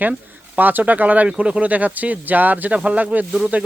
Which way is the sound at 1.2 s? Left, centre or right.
Right.